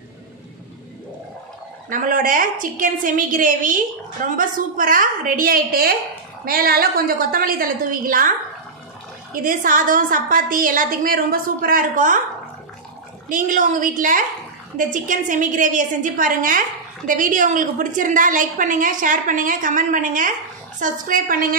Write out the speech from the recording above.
நம்மளோட chicken semi gravy ரொம்ப சூப்பராக ரெடி ஆகிட்டு மேலால் கொஞ்சம் கொத்தமல்லி தழை தூவிக்கலாம். இது சாதம், சப்பாத்தி எல்லாத்துக்குமே ரொம்ப சூப்பராக இருக்கும். நீங்களும் உங்கள் வீட்டில் இந்த சிக்கன் செமி கிரேவியை செஞ்சு பாருங்கள். இந்த வீடியோ உங்களுக்கு பிடிச்சிருந்தா லைக் பண்ணுங்கள், ஷேர் பண்ணுங்கள், கமெண்ட் பண்ணுங்கள், சப்ஸ்கிரைப் பண்ணுங்கள்.